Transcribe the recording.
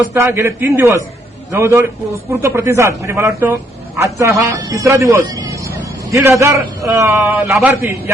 व्यवस्था गेले 3 दिवस जवळजवळ उत्स्फूर्त प्रतिसाद, म्हणजे मला वाटतं आजचा हा तिसरा दिवस, 1,500 लाभार्थी.